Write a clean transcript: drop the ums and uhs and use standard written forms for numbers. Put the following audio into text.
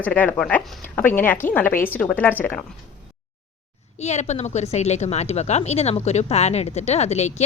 അരച്ചെടുക്കാൻ എളുപ്പമുണ്ട്. അപ്പോൾ ഇങ്ങനെയാക്കി നല്ല പേസ്റ്റ് രൂപത്തിൽ അരച്ചെടുക്കണം. ഈ അരപ്പ് നമുക്കൊരു സൈഡിലേക്ക് മാറ്റി വെക്കാം. ഇനി നമുക്കൊരു പാൻ എടുത്തിട്ട് അതിലേക്ക്